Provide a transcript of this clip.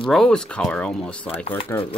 Rose color almost like, or